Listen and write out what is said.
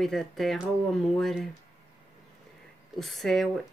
E da terra, o amor, o céu.